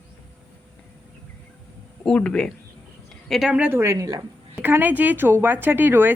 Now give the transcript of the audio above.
উঠবে, এটা আমরা ধরে নিলাম। এখানে যে চৌবাচ্চাটি রয়েছে।